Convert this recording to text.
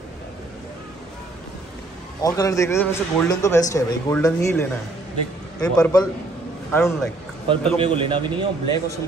और कलर देख रहे थे वैसे, गोल्डन तो बेस्ट है भाई, गोल्डन ही लेना है। देख, purple I don't like. Purple मेरे को लेना भी नहीं है, और ब्लैक और।